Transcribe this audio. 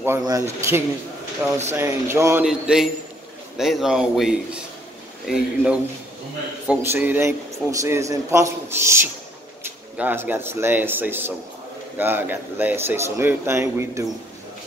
Walking around just kicking it, you know what I'm saying? Enjoying this day. As always. And you know, folks say it ain't, folks say it's impossible. Shit. God's got his last say so. God got the last say so in everything we do.